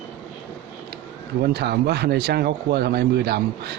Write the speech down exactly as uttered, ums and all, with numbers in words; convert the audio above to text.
มีคนถามว่าในช่างเขาครัวทำไมมือดำ